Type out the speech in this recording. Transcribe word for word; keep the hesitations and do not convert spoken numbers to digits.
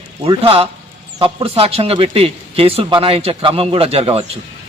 ఉల్టా తప్పుడు సాక్ష్యంగా పెట్టి కేసులు బనాయించే క్రమం కూడా జరగవచ్చు.